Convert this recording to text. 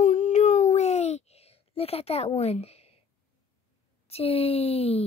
No way. Look at that one. Dang.